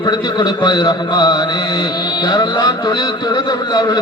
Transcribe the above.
படுத்தி கொடுப்பாய் ரஹ்மானே. யாரெல்லாம் தொழில் தொடங்க உள்ளவர்களுக்கு.